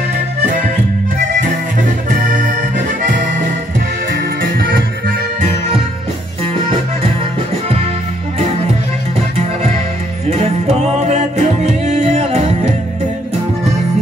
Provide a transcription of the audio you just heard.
Si eres pobre te humilla la gente.